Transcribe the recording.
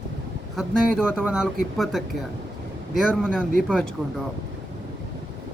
15 ಅಥವಾ 4:20ಕ್ಕೆ ದೇವ್ರ ಮುಂದೆ ಒಂದು ದೀಪ ಹಚ್ಕೊಂಡು.